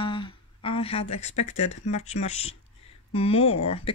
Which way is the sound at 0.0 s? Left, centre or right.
Centre.